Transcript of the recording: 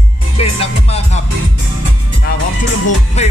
เบสหนักมากๆครับ มาพร้อมชุดลำโพง